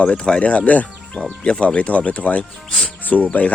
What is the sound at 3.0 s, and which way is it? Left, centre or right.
Cricket, left.